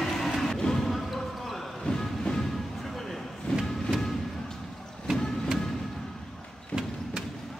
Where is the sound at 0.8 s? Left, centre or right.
Centre.